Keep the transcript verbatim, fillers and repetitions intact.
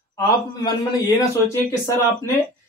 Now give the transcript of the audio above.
आप मन में ये ना सोचें कि सर आपने।